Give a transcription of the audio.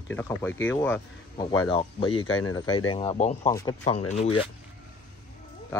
Chứ nó không phải kéo một vài đọt, bởi vì cây này là cây đang bón phân kích phân để nuôi á.